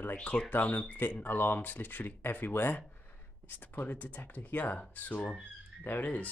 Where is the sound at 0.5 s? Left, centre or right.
Left.